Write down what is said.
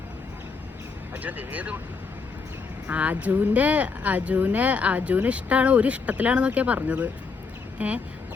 അജുവിന്റെ ഏത് കുട്ടി? അജുവിനെ ഇഷ്ടമാണ്, ഒരു ഇഷ്ടത്തിലാണെന്നൊക്കെയാ പറഞ്ഞത്.